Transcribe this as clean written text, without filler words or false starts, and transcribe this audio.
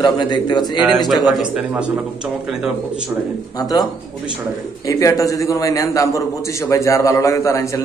আপনি দেখতে পাচ্ছেন এই জিনিসটা কত? পাকিস্তানি মাশাআল্লাহ খুব চমৎকার, নিতে পারবেন 2500 টাকা। মাত্র 2500 টাকা। এই পেয়ারটা যদি কোনো ভাই নেন দাম পড়বে 2500 ভাই। যার ভালো লাগে তার ইনশাআল্লাহ।